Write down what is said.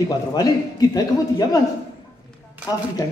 ¿Vale? ¿Qué tal? ¿Cómo te llamas? África.